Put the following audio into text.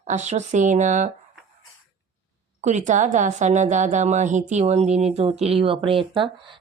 ಅಶ್ವಸೇನ ಕುರಿತಾದ ಸಣ್ಣದಾದ ಮಾಹಿತಿ ಒಂದಿನಿತು ತಿಳಿಯುವ ಪ್ರಯತ್ನ.